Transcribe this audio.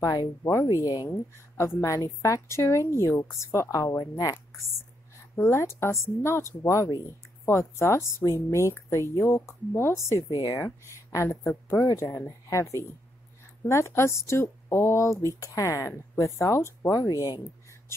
By worrying, of manufacturing yokes for our necks. Let us not worry, for thus we make the yoke more severe and the burden heavy. Let us do all we can without worrying.